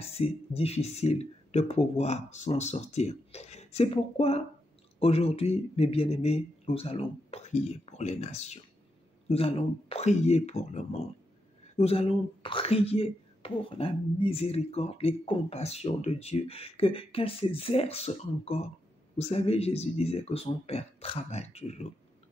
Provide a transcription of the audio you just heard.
Assez difficile de pouvoir s'en sortir. C'est pourquoi aujourd'hui, mes bien-aimés, nous allons prier pour les nations. Nous allons prier pour le monde. Nous allons prier pour la miséricorde, les compassions de Dieu, qu'elle s'exerce encore. Vous savez, Jésus disait que son Père travaille toujours.